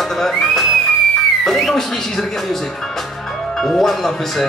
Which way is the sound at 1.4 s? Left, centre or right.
Centre.